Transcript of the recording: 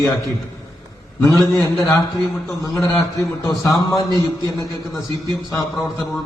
ആക്കിയിട്ട് നിങ്ങളിനി എന്റെ രാഷ്ട്രീയം വിട്ടോ നിങ്ങളുടെ രാഷ്ട്രീയം വിട്ടോ, സാമാന്യ യുക്തി എന്നെ കേൾക്കുന്ന CPM സഹപ്രവർത്തകർ.